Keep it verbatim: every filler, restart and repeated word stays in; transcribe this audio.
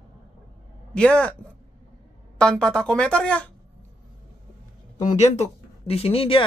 Dia tanpa takometer ya. Kemudian untuk di sini dia